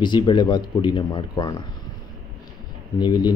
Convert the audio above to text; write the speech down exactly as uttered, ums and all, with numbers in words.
ಬಿಸಿಬೇಳೆಬಾತ್ ಪುಡಿನ ಮಾಡ್ಕೊಳ್ಳೋಣ. ನೀವಿಲ್ಲಿ.